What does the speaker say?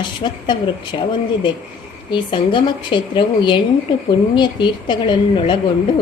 ಅಶ್ವತ್ಥ ವೃಕ್ಷ ಹೊಂದಿದೆ. ಈ ಸಂಗಮ ಕ್ಷೇತ್ರವು 8 ಪುಣ್ಯ ತೀರ್ಥಗಳನ್ನೊಳಗೊಂಡು.